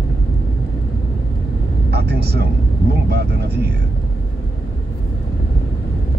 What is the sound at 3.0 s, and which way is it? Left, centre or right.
Speech, right.